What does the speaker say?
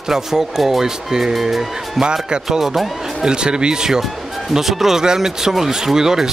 Trafoco, marca, todo, ¿no? El servicio. Nosotros realmente somos distribuidores.